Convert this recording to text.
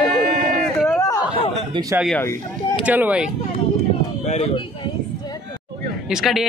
दीक्षा की आ गई। चलो भाई, वेरी गुड। इसका डे।